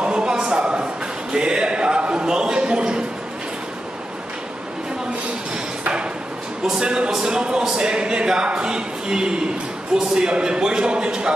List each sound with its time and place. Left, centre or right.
0.0 s a sound: right
6.6 s a man's voice: centre
7.1 s speech: centre
7.3 s a man's voice: centre